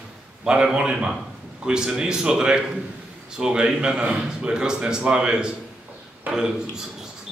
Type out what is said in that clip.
Barem onima koji se nisu odrekli svoga imena, svoje krsne slave, koje